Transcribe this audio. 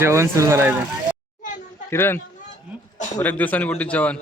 जेवण सुरू झालं आहे. किरण, बऱ्याच दिवसांनी बोटीत जेवण.